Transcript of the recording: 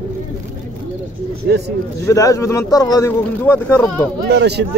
يا سيدي. جبد عجبد من الطرف غادي نقول لك انتوا كنردو. لا راه شد.